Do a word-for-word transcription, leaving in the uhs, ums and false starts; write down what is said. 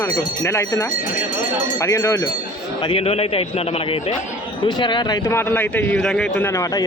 మనకు నెల అవుతుందా? పదిహేను రోజులు, పదిహేను రోజులు అయితే అవుతుందంట మనకైతే. చూశారుగా, రైతు మాటలు అయితే ఈ విధంగా అవుతుంది అనమాట.